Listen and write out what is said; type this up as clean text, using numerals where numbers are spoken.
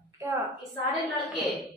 क्या? कि सारे लड़के।